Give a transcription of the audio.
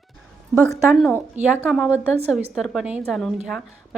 भक्तांनो, या कामाबद्दल सविस्तरपणे जाणून घ्या.